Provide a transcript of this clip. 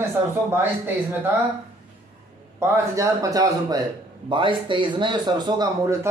सरसों 22-23 में था 5050 रुपये। 22-23 में जो सरसों का मूल्य था।